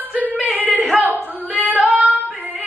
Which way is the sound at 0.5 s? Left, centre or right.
Right.